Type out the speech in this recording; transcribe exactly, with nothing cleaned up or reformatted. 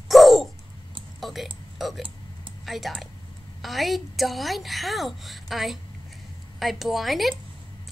Go! Okay, okay. I died. I died? How? I I blinded?